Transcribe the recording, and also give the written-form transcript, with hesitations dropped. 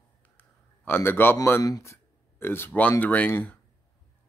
And the government is wondering